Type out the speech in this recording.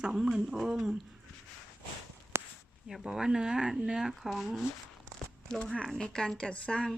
20,000 องค์ อยากบอกว่าเนื้อของ โลหะในการจัดสร้าง